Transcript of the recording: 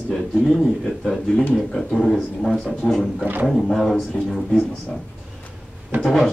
Отделений – это отделения, которые занимаются обслуживанием компаний малого и среднего бизнеса. Это важно.